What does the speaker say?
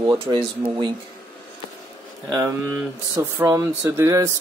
Water is moving. So there is